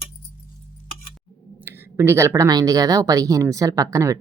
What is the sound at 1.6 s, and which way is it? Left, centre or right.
Speech, centre.